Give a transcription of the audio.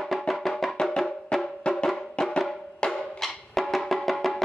(no speech)